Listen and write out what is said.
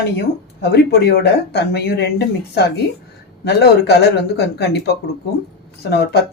அவரி பொடியோட தன்மையும் ரெண்டும் மிக்ஸ் ஆகி நல்ல ஒரு கலர் வந்து கண்டிப்பாக கொடுக்கும். ஸோ நான் ஒரு 10